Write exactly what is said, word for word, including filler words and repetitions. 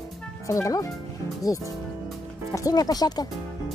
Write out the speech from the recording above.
Самих домов есть спортивная площадка.